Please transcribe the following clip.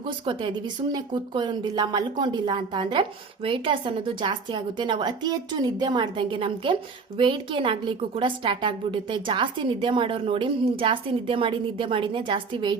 ತಿರುಗಿಸ್ಕೋತಾ ಇದೀವಿ, ಸುಮ್ಮನೆ ಕೂತ್ಕೊಂಡಿಲ್ಲ, ಮಲ್ಕೊಂಡಿಲ್ಲ ಅಂತ ಅಂದರೆ ವೆಯ್ಟ್ ಲಾಸ್ ಅನ್ನೋದು ಜಾಸ್ತಿ ಆಗುತ್ತೆ. ನಾವು ಅತಿ ಹೆಚ್ಚು ನಿದ್ದೆ ಮಾಡ್ದಂಗೆ ನಮಗೆ ವೆಯ್ಟ್ ಗೇನ್ ಆಗ್ಲಿಕ್ಕೂ ಕೂಡ ಸ್ಟಾರ್ಟ್ ಆಗಿಬಿಡುತ್ತೆ. ಜಾಸ್ತಿ ನಿದ್ದೆ ಮಾಡೋರು ನೋಡಿ, ಜಾಸ್ತಿ ನಿದ್ದೆ ಮಾಡಿ ನಿದ್ದೆ ಮಾಡಿನೇ ಜಾಸ್ತಿ ವೆಯ್ಟ್.